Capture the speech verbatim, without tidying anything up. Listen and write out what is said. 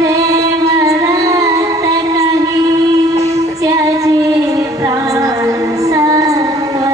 देवदत्त कही त्यजी प्राण।